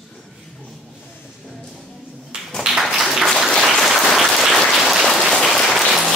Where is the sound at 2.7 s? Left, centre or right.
Centre.